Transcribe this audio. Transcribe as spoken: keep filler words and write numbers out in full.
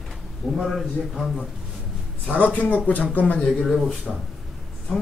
뭔 말하는지 이해 가는가? 사각형 갖고 잠깐만 얘기를 해봅시다.